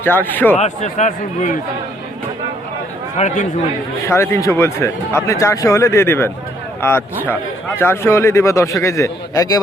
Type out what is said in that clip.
400? 350 বলছে, আপনি 400 হলে দিয়ে দিবেন। আচ্ছা, 400 হলে দিবে দর্শক। এই যে একেবারে।